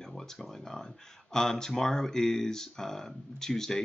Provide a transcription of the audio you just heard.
Know what's going on. Tomorrow is Tuesday.